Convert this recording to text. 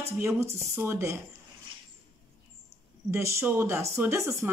To be able to sew the shoulder. So this is my